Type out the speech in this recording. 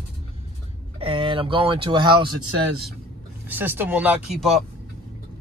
And I'm going to a house that says system will not keep up.